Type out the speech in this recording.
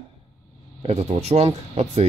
Этот вот шланг отсоединить.